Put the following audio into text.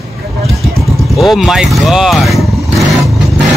Oh my God.